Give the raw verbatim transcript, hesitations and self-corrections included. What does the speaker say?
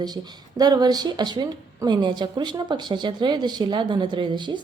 दरवर्षी अश्विन महिन्याच्या कृष्ण पक्षाच्या त्रयोदशीला धनत्रयोदशी.